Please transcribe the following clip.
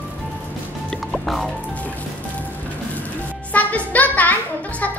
Satu sedotan untuk satu